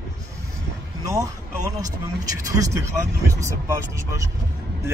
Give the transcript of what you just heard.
No, ono što me muči je to što je hladno, mi smo se baš, baš, baš.